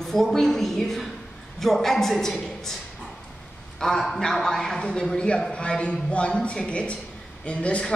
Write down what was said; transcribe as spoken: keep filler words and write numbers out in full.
Before we leave, your exit ticket. Uh, now I have the liberty of hiding one ticket in this class.